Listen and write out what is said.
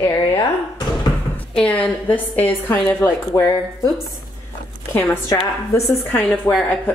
Area. And this is kind of like where, oops, camera strap. This is kind of where I put